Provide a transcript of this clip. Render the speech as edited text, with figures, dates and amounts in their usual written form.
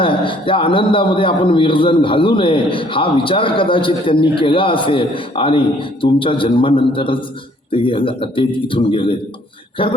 त्या आनंदामध्ये आपण विरजण घालू नये हा विचार कदाचित त्यांनी केला असेल आणि तुमच्या जन्मानंतरच ते इथून गेले. खरं.